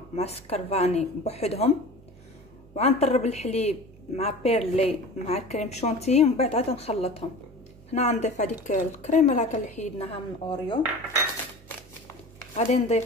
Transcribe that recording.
مع سكر vanillé بوحدهم، وغنطرب الحليب مع perlé مع crème chantilly، ومن بعد عاد نخلطهم. هنا غنضيف هذيك الكريمة هكا اللي حيدناها من اوريو، غادي نضيف.